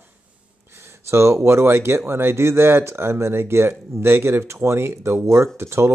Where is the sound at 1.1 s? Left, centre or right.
Right.